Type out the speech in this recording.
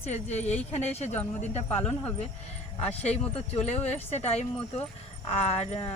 যে এইখানে এসে জন্মদিনটা পালন হবে, আর সেই মতো চলেও এসছে টাইম মতো। আর।